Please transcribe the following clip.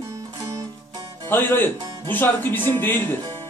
Hayır hayır, bu şarkı bizim değildir.